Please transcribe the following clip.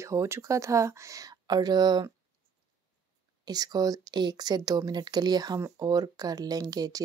हो चुका था और इसको 1 से 2 मिनट के लिए हम और कर लेंगे जी।